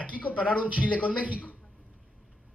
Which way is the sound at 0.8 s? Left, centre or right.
Left.